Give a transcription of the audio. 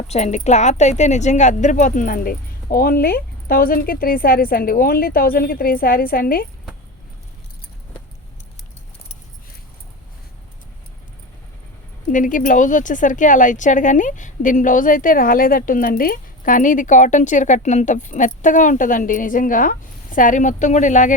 చేయండి. క్లాత్ అయితే నిజంగా అద్దరిపోతుందండి. ఓన్లీ 1000కి 3 శారీస్ అండి. ఓన్లీ 1000కి 3 శారీస్ అండి. దీనికి బ్లౌజ్ వచ్చేసరికి అలా ఇచ్చాడు, కానీ దీని బ్లౌజ్ అయితే రాలేదట్టుందండి. కానీ ఇది కాటన్ చీర కట్టినంత మెత్తగా ఉంటుందండి నిజంగా. శారీ మొత్తం కూడా ఇలాగే.